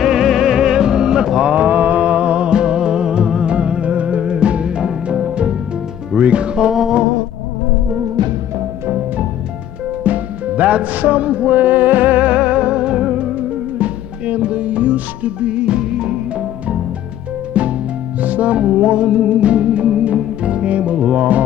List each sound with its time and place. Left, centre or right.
0.0 s music: centre
1.5 s music: right
6.7 s a sound: centre
10.0 s music: right
17.6 s music: right